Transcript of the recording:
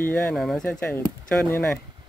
ấy là nó sẽ chạy trơn như này.